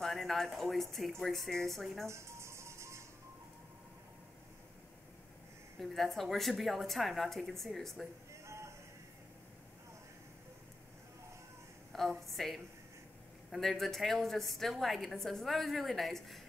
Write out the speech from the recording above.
Fun and not always take work seriously, you know? Maybe that's how work should be all the time, not taken seriously. Oh, same. And the tail just still wagging and so that was really nice.